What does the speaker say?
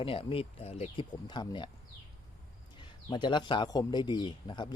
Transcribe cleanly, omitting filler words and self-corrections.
เนี่ยมีดเหล็กที่ผมทำเนี่ย มันจะรักษาคมได้ดีนะครับ